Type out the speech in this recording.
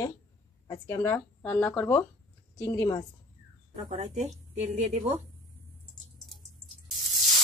আজকে আমরা রান্না করব চিংড়ি মাছ। আমরা কড়াইতে তেল দিয়ে দেব।